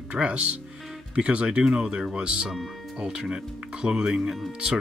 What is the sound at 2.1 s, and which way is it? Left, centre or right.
Speech, right.